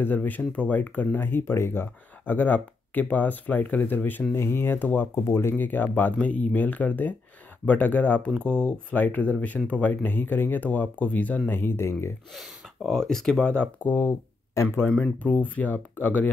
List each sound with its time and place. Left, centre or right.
0.0 s speech: left
2.2 s speech: left
5.2 s speech: left
6.1 s speech: centre
11.5 s speech: left
12.4 s speech: centre
15.2 s speech: left